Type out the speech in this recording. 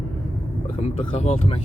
Bakın burada kahvaltı mekanı.